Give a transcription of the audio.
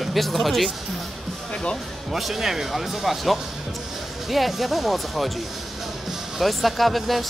Wiesz, o co chodzi? Tego? Właśnie nie wiem, ale zobaczę. No, wiadomo, o co chodzi. To jest taka wewnętrzna.